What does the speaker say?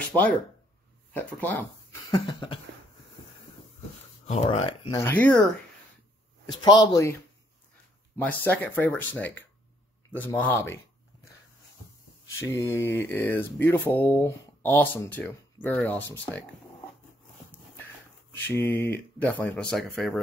Spider. Het for clown. All right. Now here is probably my second favorite snake. This is Mojave. She is beautiful, awesome too. Very awesome snake. She definitely is my second favorite.